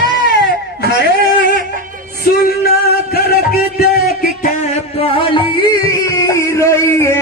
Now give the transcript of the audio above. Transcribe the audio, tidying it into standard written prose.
हाय, सुन्ना खरक देख के पाली रोइए।